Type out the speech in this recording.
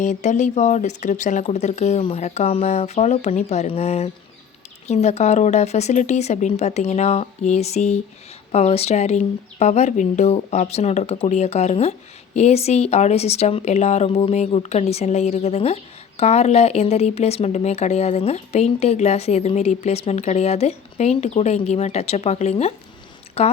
தெளிவாக டிஸ்கிரிப்ஷனில் கொடுத்துருக்கு. மறக்காமல் ஃபாலோ பண்ணி பாருங்கள். இந்த காரோட ஃபெசிலிட்டிஸ் அப்படின்னு பார்த்தீங்கன்னா AC, power steering, power window ஆப்ஷனோட இருக்கக்கூடிய காருங்க. AC, audio system எல்லாம் ரொம்பவுமே குட் கண்டிஷனில் இருக்குதுங்க. காரில் எந்த ரீப்ளேஸ்மெண்ட்டுமே கிடையாதுங்க. பெயிண்ட்டு, கிளாஸ் எதுவுமே ரீப்ளேஸ்மெண்ட் கிடையாது. பெயிண்ட்டு கூட எங்கேயுமே டச்சப் ஆகலைங்க.